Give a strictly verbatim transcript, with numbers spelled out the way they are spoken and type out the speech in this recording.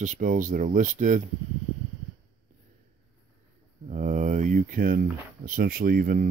Spells that are listed. Uh, you can essentially even